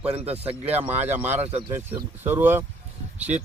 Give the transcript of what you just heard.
पर्यंत सगळ्या माझ्या महाराष्ट्रातले सर्व.